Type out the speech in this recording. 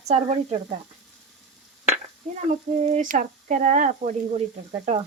അച്ചാർ പൊടി ഇട്ട് കൊടുക്കാം. ഇനി നമുക്ക് ശർക്കര പൊടിയും കൂടി ഇട്ട് കൊടുക്കാം കേട്ടോ.